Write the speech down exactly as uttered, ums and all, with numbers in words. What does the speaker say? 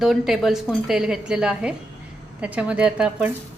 दोन टेबलस्पून तेल घेतलेलं आहे. त्याच्यामध्ये आता आपण.